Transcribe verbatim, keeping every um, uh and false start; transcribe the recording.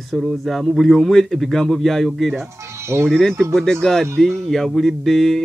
Soloozaamu buli omu ebigambo by'ayogera, owulire nti bodyguard yabulidde.